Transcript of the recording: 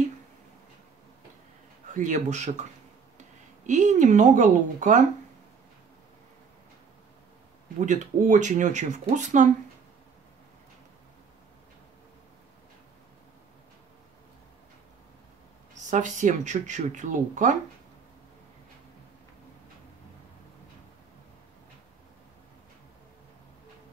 Хлебушек. И немного лука. Будет очень-очень вкусно. Совсем чуть-чуть лука.